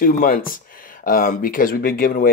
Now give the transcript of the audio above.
2 months because we've been giving away